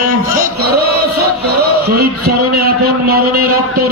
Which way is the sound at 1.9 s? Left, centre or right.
Right.